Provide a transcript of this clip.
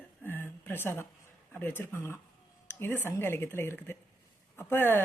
பிரசாதம் அப்படி வச்சுருப்பாங்களாம். இது சங்க இலக்கியத்தில் இருக்குது. அப்போ.